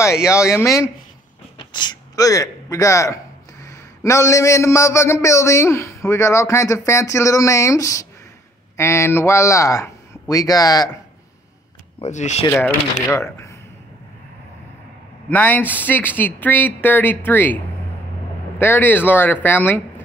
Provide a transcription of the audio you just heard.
Y'all, you know what I mean? Look at it. We got No Limit in the motherfucking building. We got all kinds of fancy little names. And voila. We got, what's this shit at? Let me see. Hold up. 963.33. There it is, Lowrider family.